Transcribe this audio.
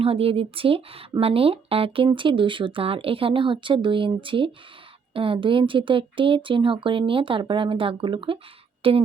দিয়ে দিচ্ছি, মানে 1 ইঞ্চি 2 সুতা। আর এখানে হচ্ছে 2 ইঞ্চি, 2 ইঞ্চিতে একটি চিহ্ন করে নিয়ে তারপরে আমি দাগগুলোকে টেনে।